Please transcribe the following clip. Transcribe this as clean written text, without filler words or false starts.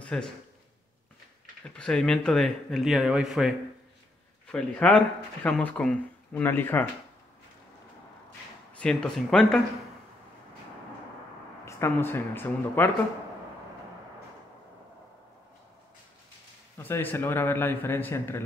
Entonces, el procedimiento del día de hoy fue lijar. Lijamos con una lija 150. Aquí estamos en el segundo cuarto. No sé si se logra ver la diferencia entre